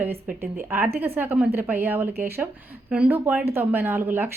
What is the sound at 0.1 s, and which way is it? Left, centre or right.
Speech, right.